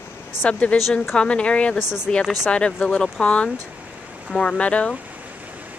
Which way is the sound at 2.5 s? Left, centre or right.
Centre.